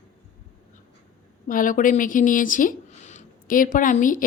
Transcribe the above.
ভালো করে মেখে নিয়েছি। এরপর আমি